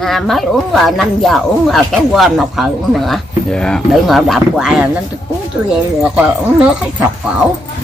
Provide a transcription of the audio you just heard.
Mới uống rồi 5 giờ uống rồi cái quên một hồi uống nữa. Dạ. Bị ngộ độc hoài rồi nên tôi uống tôi vậy được rồi uống nước cái sọt cổ.